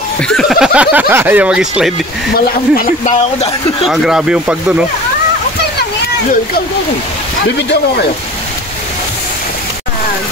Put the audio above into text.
Ayaw mag-slide. Malaking palak na ako dahil. Ah, grabe yung pag doon, no? Okay lang yan. Yeah, ikaw. Bibigyan ko kayo.